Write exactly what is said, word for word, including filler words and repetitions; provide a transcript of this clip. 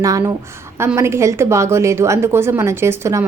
మనకి హెల్త్ బాగోలేదు, అందుకోసం మనం చేస్తున్నాం.